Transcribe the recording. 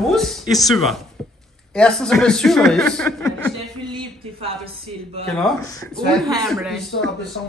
Ist Silber. Erstens einmal Silber ist. Steffi liebt die Farbe Silber. Genau. Unheimlich. Ist da ein besonderes.